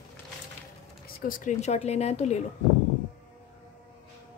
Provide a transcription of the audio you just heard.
किसी को स्क्रीनशॉट लेना है तो ले लो।